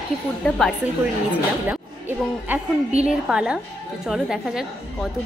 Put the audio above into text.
ফুডটা parcel করে নিয়েছিলাম এবং এখন বিলের পালা। তো চলো দেখা যাক কত।